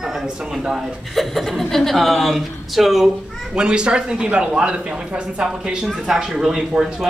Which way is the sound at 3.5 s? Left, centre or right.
Centre.